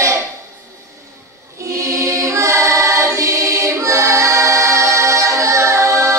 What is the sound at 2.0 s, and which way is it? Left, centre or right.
Choir, right.